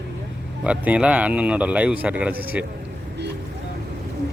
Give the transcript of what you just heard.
பார்த்தீங்களா, அண்ணனோட live shot கிடச்சிச்சு.